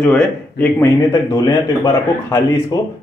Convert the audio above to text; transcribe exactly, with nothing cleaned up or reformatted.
जो है एक महीने तक धुले हैं, तो एक बार आपको खाली इसको।